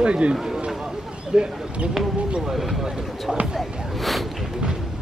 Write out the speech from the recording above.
で、ここの門の前。